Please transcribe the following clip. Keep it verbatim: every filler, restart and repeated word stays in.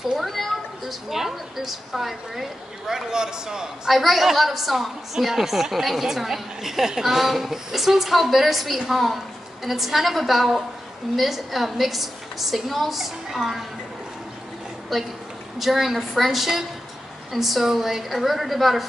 Four now? There's four? Yeah. There's five, right? You write a lot of songs. I write a lot of songs, yes. Thank you, Tony. Um, this one's called Bittersweet Home, and it's kind of about mis- uh, mixed signals on, like, during a friendship. And so, like, I wrote it about a